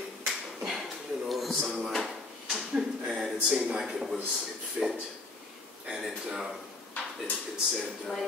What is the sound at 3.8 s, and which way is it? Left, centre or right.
Speech, centre.